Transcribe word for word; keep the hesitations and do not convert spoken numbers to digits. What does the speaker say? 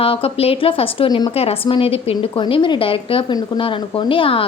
ఒక ప్లేట్లో ఫస్ట్ నిమ్మకాయ రసం అనేది పిండుకోండి. మీరు డైరెక్ట్గా పిండుకున్నారనుకోండి, ఆ.